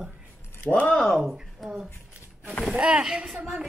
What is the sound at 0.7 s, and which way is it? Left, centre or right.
Speech, left.